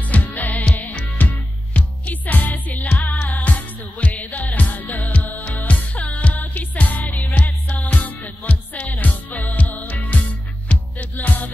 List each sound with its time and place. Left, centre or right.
0.0 s music: left